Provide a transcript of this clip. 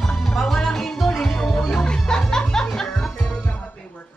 Bawal ang lindol, hindi umuyog. Pero dapat may work.